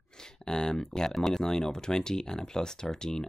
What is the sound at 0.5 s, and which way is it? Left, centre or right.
Speech, centre.